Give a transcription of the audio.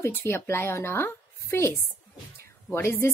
which we apply on our face. What is this?